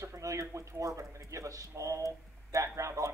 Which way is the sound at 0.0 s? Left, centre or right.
Right.